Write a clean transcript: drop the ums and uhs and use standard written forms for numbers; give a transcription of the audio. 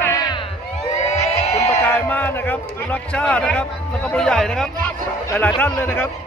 คุณประกายมาศนะครับ คุณรักชาตินะครับ แล้วก็ผู้ใหญ่นะครับ หลาย ๆ ท่านเลยนะครับ